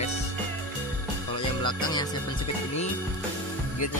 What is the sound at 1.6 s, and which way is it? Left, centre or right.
Speech, centre.